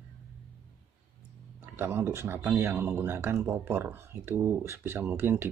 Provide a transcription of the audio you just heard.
Terutama untuk senapan yang menggunakan popor, itu sebisa mungkin di